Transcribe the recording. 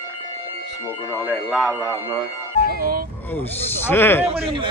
Smoking all that la la, man. Uh-oh. Oh, shit.